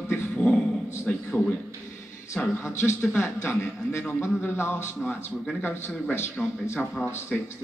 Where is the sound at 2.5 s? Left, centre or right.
Left.